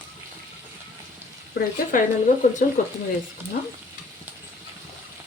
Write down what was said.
ఇప్పుడైతే ఫైనల్గా కొంచెం కొత్తిమీర వేసుకుందాం.